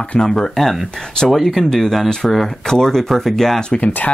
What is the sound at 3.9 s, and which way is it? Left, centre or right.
Speech, left.